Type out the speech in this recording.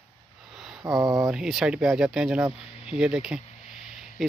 और इस साइड पे आ जाते हैं जनाब, ये देखें। इस।